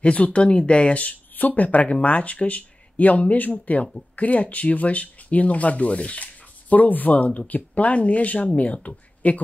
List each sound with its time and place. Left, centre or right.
0.0 s speech: left